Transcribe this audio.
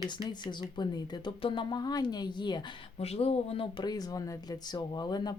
Колісниці зупинити. Тобто намагання є, можливо, воно призване для цього, але